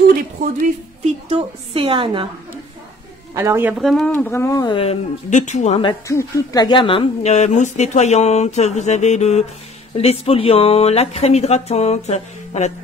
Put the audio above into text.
Tous les produits Phytocéane. Alors, il y a vraiment, vraiment de tout, hein, bah, toute la gamme. Hein. Mousse nettoyante, vous avez l'exfoliant, la crème hydratante. Voilà.